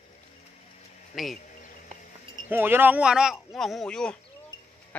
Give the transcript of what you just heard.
นี่ ฮู้อยู่เนาะ งัวเนาะ งัวฮู้อยู่